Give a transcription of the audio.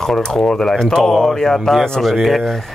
Mejores juegos de la En todo, un 10 historia, tal, no sobre sé qué. 10.